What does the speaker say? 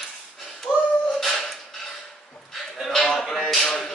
Ano, pre?